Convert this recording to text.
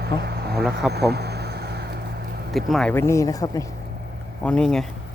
เอาละครับผม ติดหมายไว้นี่นะครับนี่ อ๋อนี่ไง